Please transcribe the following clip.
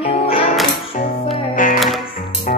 Knew I put you first.